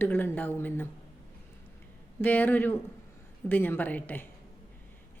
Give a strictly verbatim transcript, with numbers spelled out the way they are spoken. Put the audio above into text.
ഉണ്ടാവുമെന്നും. വേറൊരു ഇത് ഞാൻ പറയട്ടെ.